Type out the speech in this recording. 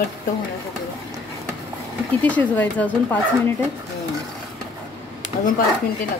घट्ट होण्यासाठी. किती शिजवायचं अजून? 5 मिनिटे? अजून 5 मिनिटे.